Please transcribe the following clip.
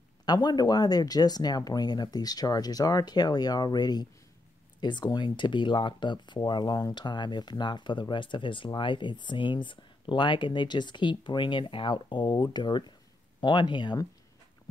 I wonder why they're just now bringing up these charges. R. Kelly already is going to be locked up for a long time, if not for the rest of his life, it seems like, and they just keep bringing out old dirt on him.